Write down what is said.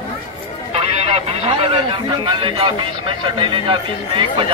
ले जा 20 रुपए दर्जन, कंगन ले जा 20 में, चटई ले जा 20 में, एक।